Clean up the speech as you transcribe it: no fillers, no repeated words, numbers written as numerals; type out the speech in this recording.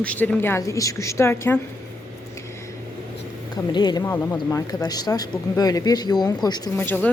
Müşterim geldi, iş güç derken kamerayı elime alamadım arkadaşlar. Bugün böyle bir yoğun koşturmacalı.